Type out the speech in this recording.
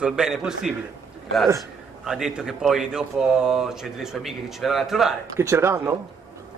Il bene possibile. Grazie. Ha detto che poi dopo c'è delle sue amiche che ci verranno a trovare. Che ce la danno?